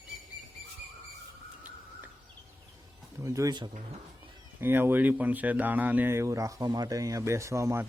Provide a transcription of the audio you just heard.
તમે જોઈ શકો છો, અહીંયા ઓયડી પણ છે દાણાને એવું રાખવા માટે, અહીંયા બેસવા માટે.